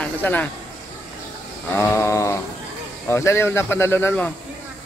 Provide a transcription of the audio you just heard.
Nasaan na? Oh. Oh, saan yung napanalunan mo?